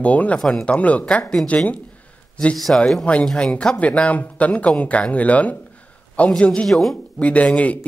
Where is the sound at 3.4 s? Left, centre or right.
Left.